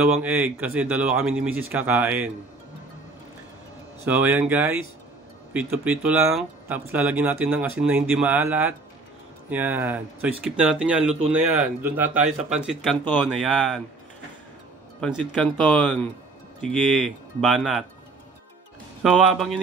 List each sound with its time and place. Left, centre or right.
0.0 s speech: centre
4.0 s speech: centre
15.0 s speech: centre
19.0 s speech: centre